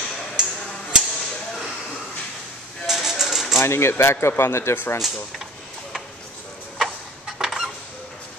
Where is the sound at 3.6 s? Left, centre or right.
Left.